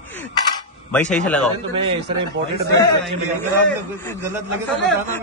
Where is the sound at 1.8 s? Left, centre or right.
Centre.